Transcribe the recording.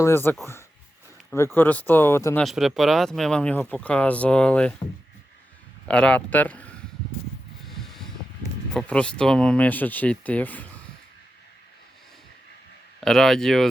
Використовувати наш препарат, ми вам його показували. Раттер. По-простому мишачий тиф. Радіо.